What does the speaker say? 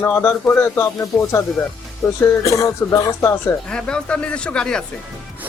Order করে তো আপনি পৌঁছা দিবেন, তো সে কোনো ব্যবস্থা আছে? হ্যাঁ, ব্যবস্থা নিজস্ব গাড়ি আছে।